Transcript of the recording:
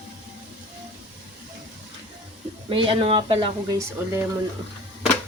May ano nga pala ako guys, o lemon.